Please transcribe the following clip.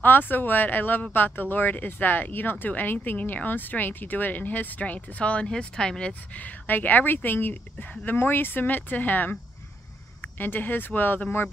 Also, what I love about the Lord is that you don't do anything in your own strength. You do it in His strength. It's all in His time. And it's like everything, the more you submit to Him and to His will, the more